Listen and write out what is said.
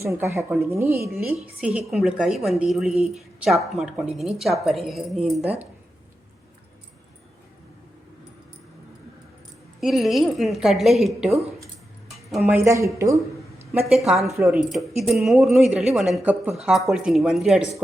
ಮೆಣಸಿನ್ಕಾಯಿ ಹಾಕ್ಕೊಂಡಿದ್ದೀನಿ. ಇಲ್ಲಿ ಸಿಹಿ ಕುಂಬಳಕಾಯಿ, ಒಂದು ಈರುಳ್ಳಿ ಚಾಪ್ ಮಾಡ್ಕೊಂಡಿದ್ದೀನಿ ಚಾಪರಿಯಿಂದ. ಇಲ್ಲಿ ಕಡಲೆ ಹಿಟ್ಟು, ಮೈದಾ ಹಿಟ್ಟು ಮತ್ತು ಕಾರ್ನ್ಫ್ಲೋರ್ ಹಿಟ್ಟು, ಇದನ್ನ ಮೂರನ್ನೂ ಇದರಲ್ಲಿ ಒಂದೊಂದು ಕಪ್ ಹಾಕ್ಕೊಳ್ತೀನಿ. ಒಂದೇ.